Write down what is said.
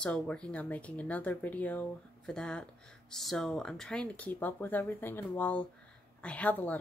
So working on making another video for that. So I'm trying to keep up with everything, and while I have a lot